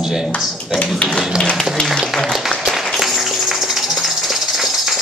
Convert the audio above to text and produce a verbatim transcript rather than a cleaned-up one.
James. Thank you for being here.